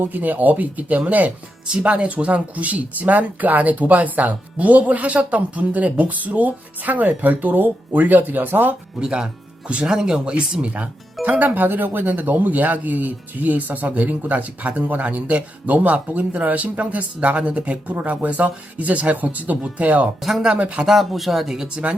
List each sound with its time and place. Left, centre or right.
0.0 s speech: right
9.0 s speech: centre
10.7 s speech: right
20.8 s speech: centre